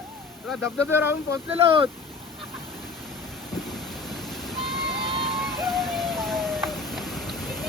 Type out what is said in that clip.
चला, धबधब्यावर आपण पोहोचलेलो आहोत.